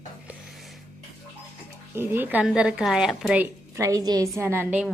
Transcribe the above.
ఇది కందరకాయ ఫ్రై చేశానండి.